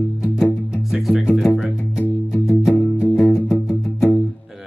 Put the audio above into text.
Sixth string, fifth fret. And